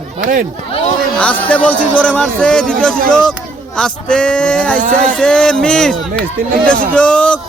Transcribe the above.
মারেন। আস্তে বলছি, জোরে মারছে। দ্বিতীয় সুযোগ, আস্তে, আইসে আইসে, মিস। তৃতীয় সুযোগ।